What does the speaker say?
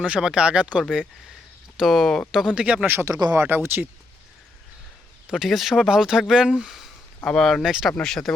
মানুষ আমাকে আঘাত করবে, তো তখন থেকে আপনার সতর্ক হওয়াটা উচিত। তো ঠিক আছে, সবাই ভালো থাকবেন, আবার নেক্সট আপনার সাথে।